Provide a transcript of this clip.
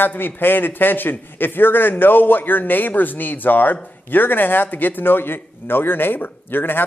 Have to be paying attention. If you're going to know what your neighbor's needs are, you're going to have to get to know your neighbor. You're going to have